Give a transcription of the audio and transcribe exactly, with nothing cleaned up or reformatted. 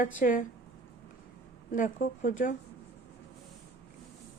আছে, দেখো, খোঁজো।